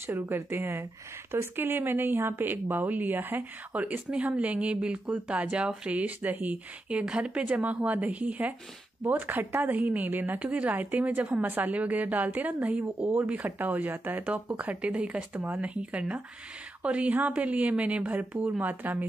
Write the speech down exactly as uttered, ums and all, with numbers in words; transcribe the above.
शुरू करते हैं। तो इसके लिए मैंने यहाँ पे एक बाउल लिया है और इसमें हम लेंगे बिल्कुल ताज़ा फ्रेश दही। ये घर पे जमा हुआ दही है, बहुत खट्टा दही नहीं लेना क्योंकि रायते में जब हम मसाले वगैरह डालते हैं ना दही वो और भी खट्टा हो जाता है, तो आपको खट्टे दही का इस्तेमाल नहीं करना। और यहाँ पे लिए मैंने भरपूर मात्रा में।